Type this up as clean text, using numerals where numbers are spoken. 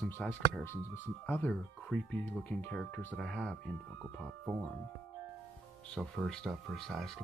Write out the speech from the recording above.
Some size comparisons with some other creepy looking characters that I have in Funko Pop form. So first up for size